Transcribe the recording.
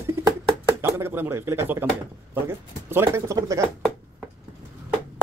काम करने का पूरा मूड है, उसके लिए कल सो के काम किया है। तो सोने के टाइम कुछ सपना देखा।